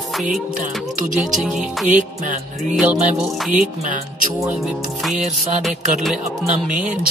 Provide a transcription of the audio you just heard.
Fake them, तुझे चाहिए एक मैन, रियल मैं वो एक मैन। छोड़ दे तू फिर सारे कर ले अपना मेल।